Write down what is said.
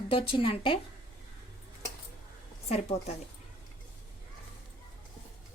వచ్చిందంటే సరిపోతుంది.